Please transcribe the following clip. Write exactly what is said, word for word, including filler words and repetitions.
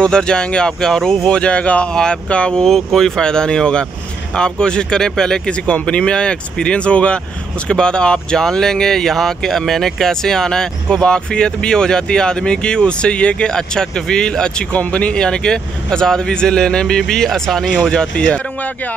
उधर जाएंगे आपके हरूफ हो जाएगा, आपका वो कोई फ़ायदा नहीं होगा। आप कोशिश करें पहले किसी कंपनी में आए, एक्सपीरियंस होगा, उसके बाद आप जान लेंगे यहाँ के मैंने कैसे आना है, को वाकफियत भी हो जाती है आदमी की। उससे ये कि अच्छा कफील, अच्छी कंपनी, यानी कि आज़ाद वीज़े लेने में भी आसानी हो जाती है। करूँगा कि।